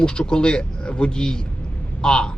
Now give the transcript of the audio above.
Що коли водій А.